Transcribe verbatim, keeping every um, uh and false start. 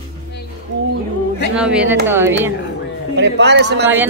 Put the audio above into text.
No viene todavía. Prepárese, todavía.